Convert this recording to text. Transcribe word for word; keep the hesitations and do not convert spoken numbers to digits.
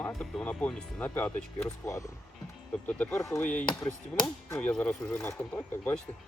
Тобто вона повністю на п'яточки розкладена. Тобто тепер, коли я її пристібну, ну, я зараз вже на контактах, бачите,